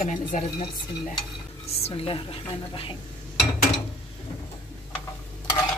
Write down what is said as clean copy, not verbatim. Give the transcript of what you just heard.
كمان إذا ردنا. بسم الله، بسم الله الرحمن الرحيم.